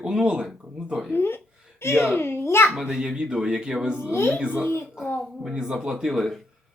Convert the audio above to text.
Ну, Оленко, ну дай я. У мене є відео, як мені заплатили.